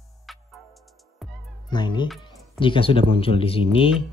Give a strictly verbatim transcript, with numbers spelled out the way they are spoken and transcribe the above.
Nah, ini jika sudah muncul di sini,